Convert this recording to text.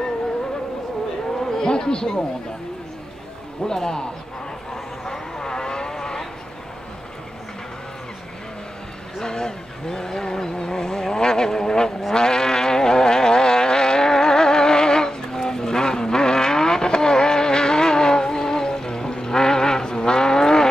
28 secondes. Oh là là.